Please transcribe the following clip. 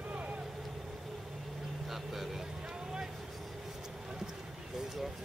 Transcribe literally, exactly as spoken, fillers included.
Tap that in. Goes off.